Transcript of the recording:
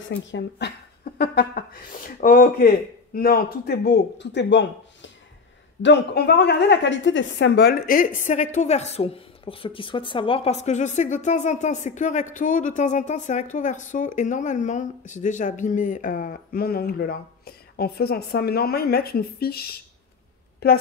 Cinquième. Ok, non, tout est beau, tout est bon. Donc, on va regarder la qualité des symboles et c'est recto verso, pour ceux qui souhaitent savoir, parce que je sais que de temps en temps, c'est que recto, de temps en temps, c'est recto verso, et normalement, j'ai déjà abîmé mon ongle là, en faisant ça, mais normalement, ils mettent une fiche.